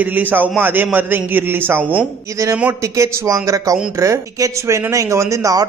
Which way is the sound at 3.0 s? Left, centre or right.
Right.